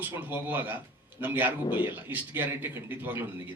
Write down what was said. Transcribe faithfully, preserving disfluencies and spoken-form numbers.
ಮುಗಿಸ್ಕೊಂಡು ಹೋಗುವಾಗ ನಮ್ಗೆ ಯಾರಿಗೂ ಬೈಯಲ್ಲ. ಇಷ್ಟು ಗ್ಯಾರಂಟಿ ಖಂಡಿತವಾಗ್ಲೂ ನನಗಿದೆ.